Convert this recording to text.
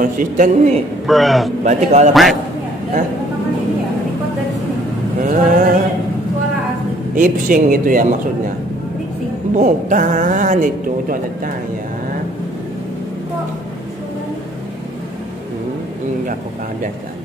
Konsisten nih. Berarti kalau Hah? Suara asli. Lip sync gitu ya maksudnya. Lip sync. Bukan itu ada cahaya. Kok suaranya? Enggak kok biasa.